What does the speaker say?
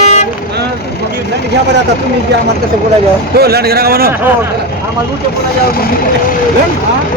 घ्या बरं आता तुम्ही बी आम्हाला कसं बोलायला. हो, लंड घेणार का म्हणून? आम्हाला उलटं बोलायला.